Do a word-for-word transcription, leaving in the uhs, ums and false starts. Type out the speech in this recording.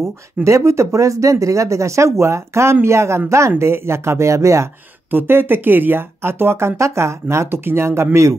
Deputy President Rigathi Gachagua kamiaga nthande ya kabeabea tutetikiria atwaka ntaka na atukinyanga Meru.